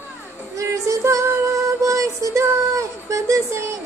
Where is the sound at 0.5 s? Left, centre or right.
Right.